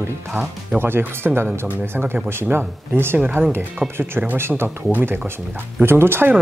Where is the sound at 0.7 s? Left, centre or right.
Right.